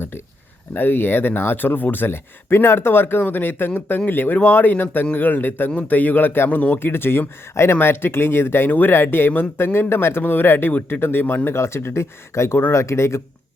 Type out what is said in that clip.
അത് ഏത് natural foods അല്ലേ. പിന്നെ അടുത്ത വർക്ക് നമ്മൾ തന്നെ ഈ തെങ്ങില്ലേ, ഒരുപാട് ഇനം തെങ്ങുകളുണ്ട്. തെങ്ങും തെയ്യുകളൊക്കെ നമ്മൾ നോക്കിയിട്ട് ചെയ്യും. അതിനെ മരറ്റ് ക്ലീൻ ചെയ്തിട്ട് അതിന് ഒരടി അതിന് തെങ്ങിന്റെ മരത്തിൽ നിന്ന് ഒരടി വിട്ടിട്ട് എന്ത് ചെയ്യും, മണ്ണ് കളച്ചിട്ടിട്ട് കൈക്കോട്ടോണ്ട് ഇളക്കിയിട്ടേക്ക്.